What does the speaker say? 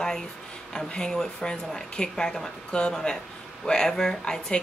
Life, I'm hanging with friends, I'm at kickback, I'm at the club, I'm at wherever, I take